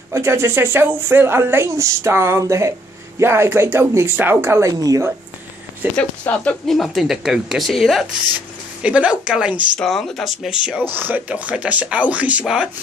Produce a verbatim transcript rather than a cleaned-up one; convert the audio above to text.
Want er zijn zoveel alleenstaanden, hè. Ja, ik weet ook niet. Ik sta ook alleen hier, hoor. Er zit ook, staat ook niemand in de keuken, zie je dat? Ik ben ook alleenstaande, dat is mesje. Oh, gut, oh, gut, dat is oogjes waar.